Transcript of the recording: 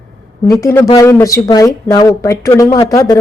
નીતિનભાઈ નરસિંહભાઈ નાઓ પેટ્રોલિંગમાં હતા.